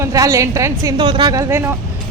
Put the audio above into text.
ಅಂದರೆ ಅಲ್ಲಿ ಎಂಟ್ರೆನ್ಸಿಂದ ಹೋದ್ರಾಗಲ್ವೇನೋ.